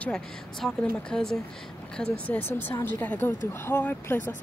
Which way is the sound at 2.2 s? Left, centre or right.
Left.